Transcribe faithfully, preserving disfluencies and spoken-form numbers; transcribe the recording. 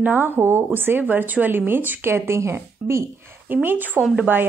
ना हो उसे वर्चुअल इमेज कहते हैं। B, image formed by.